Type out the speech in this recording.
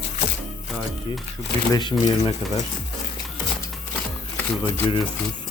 Ta ki şu birleşim yerine kadar, şurada görüyorsunuz.